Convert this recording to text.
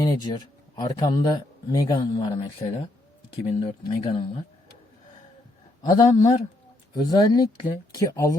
Manager. Arkamda Megane var mesela. 2004 Megane'ım var. Adamlar özellikle ki Allah.